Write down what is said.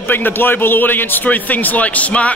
The global audience through things like smart